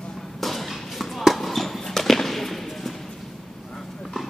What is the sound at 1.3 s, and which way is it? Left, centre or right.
Basketball bounce, centre.